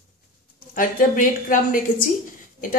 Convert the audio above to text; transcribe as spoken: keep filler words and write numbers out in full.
আর একটা ব্রেড ক্রাম রেখেছি, এটা।